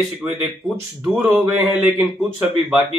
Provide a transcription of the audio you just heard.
शिकवे थे कुछ दूर हो गए हैं, लेकिन कुछ अभी बाकी।